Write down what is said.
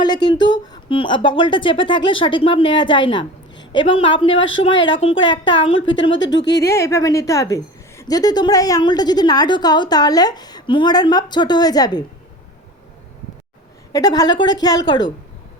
হলে কিন্তু বগলটা চেপে থাকলে সঠিক মাপ নেওয়া যায় না। এবং মাপ নেওয়ার সময় এরকম করে একটা আঙুল ফিতের মধ্যে ঢুকিয়ে দিয়ে এভাবে নিতে হবে। যদি তোমরা এই আঙুলটা যদি না ঢোকাও তাহলে মোহরার মাপ ছোট হয়ে যাবে। এটা ভালো করে খেয়াল করো।